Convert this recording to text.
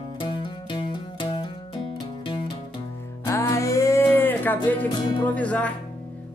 Aê! Acabei de aqui improvisar.